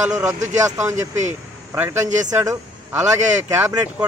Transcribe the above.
రద్దు చేస్తామని చెప్పి ప్రకటన చేశాడు. అలాగే కేబినెట్ కూడా.